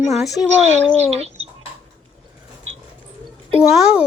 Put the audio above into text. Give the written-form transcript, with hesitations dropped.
아쉬워요. 와우.